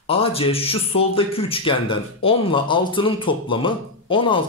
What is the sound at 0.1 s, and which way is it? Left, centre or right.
Speech, centre.